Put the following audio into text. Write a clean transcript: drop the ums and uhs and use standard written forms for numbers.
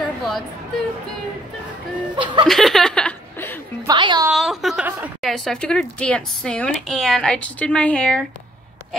Vlogs. Bye, y'all. Guys, so I have to go to dance soon, and I just did my hair.